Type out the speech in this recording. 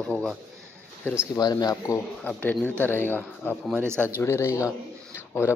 होगा, फिर उसके बारे में आपको अपडेट मिलता रहेगा। आप हमारे साथ जुड़े रहिएगा और।